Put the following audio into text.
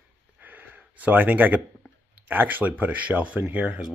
So I think I could actually put a shelf in here as